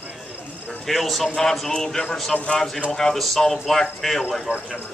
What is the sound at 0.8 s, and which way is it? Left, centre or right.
Speech, centre.